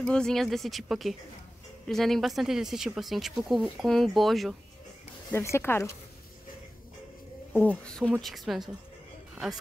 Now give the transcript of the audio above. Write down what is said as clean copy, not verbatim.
Blusinhas desse tipo aqui. Eles vendem bastante desse tipo assim, tipo com o bojo. Deve ser caro. Oh, so much expensive. As